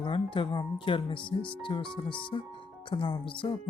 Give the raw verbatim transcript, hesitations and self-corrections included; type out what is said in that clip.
Devamı gelmesini istiyorsanız kanalımıza abone.